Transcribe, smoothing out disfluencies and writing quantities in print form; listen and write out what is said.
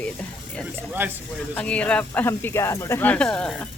Ayan, It's the rice away this Ang hirap, ang bigat. Too much rice in here.